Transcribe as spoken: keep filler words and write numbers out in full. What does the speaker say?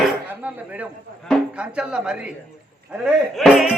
కర్ణల్ల బెడం, కంచర్ల మర్రి. అరే.